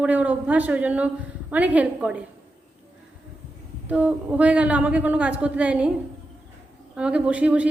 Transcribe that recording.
করে ওর অভ্যাস, ওই জন্য অনেক হেল্প করে। তো হয়ে গেল, আমাকে কোনো কাজ করতে দেয়নি, আমাকে বসিয়ে বসিয়ে।